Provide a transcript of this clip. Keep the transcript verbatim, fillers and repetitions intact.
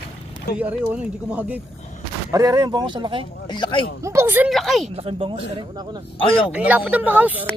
Ay, ari, ano, hindi ko mahagip. Ari, ari, ang bangos, ang laki. Ang laki. Ang bangus ang laki. Ang laki ng bangos, ari. Ayaw, Ang lapad ng bangus.